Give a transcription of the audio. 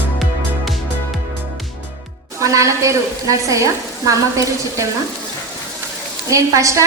మా నాన్న పేరు నర్సయ్య, మా అమ్మ పేరు చిట్టమ్మ. నేను ఫస్ట్.